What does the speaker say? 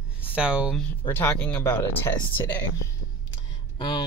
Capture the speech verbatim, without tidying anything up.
So we're talking about a test today. Um,